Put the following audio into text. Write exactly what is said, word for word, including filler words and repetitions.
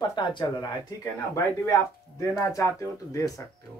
पता चल रहा है, ठीक है ना। By the way आप देना चाहते हो तो दे सकते हो।